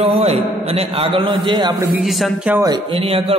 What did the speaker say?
હોય અને આગળનો જે આપણે બીજી સંખ્યા હોય એની આગળ.